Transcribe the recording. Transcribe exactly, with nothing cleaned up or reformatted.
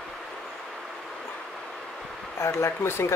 And let me sync.